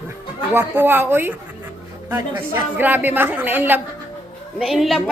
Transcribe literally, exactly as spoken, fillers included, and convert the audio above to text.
Gwapo ha, oy. Grabe masak na in love. Na in love.